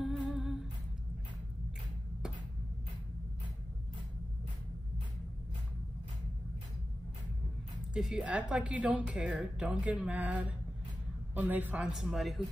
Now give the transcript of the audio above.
If you act like you don't care, don't get mad when they find somebody who